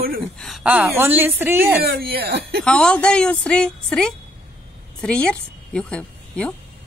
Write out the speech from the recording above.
Ah, only 3 years. Yeah. How old are you? 3? 3? 3 years you have? You?